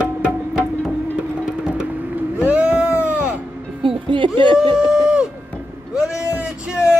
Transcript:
Yeah! Woo! Ready, cheers!